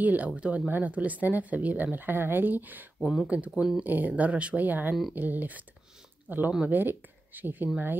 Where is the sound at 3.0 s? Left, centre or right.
Centre.